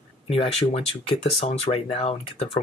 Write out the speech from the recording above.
and you actually want to get the songs right now and get them from